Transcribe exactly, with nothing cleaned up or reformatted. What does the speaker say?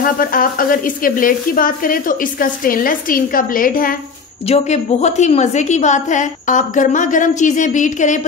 यहाँ पर आप अगर इसके ब्लेड की बात करें तो इसका स्टेनलेस स्टील का ब्लेड है, जो कि बहुत ही मजे की बात है। आप गर्मा गर्म चीजें बीट करें।